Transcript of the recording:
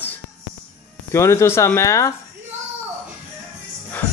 Do you want to do some math? No.